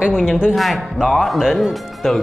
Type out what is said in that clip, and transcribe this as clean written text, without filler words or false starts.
Cái nguyên nhân thứ hai đó đến từ.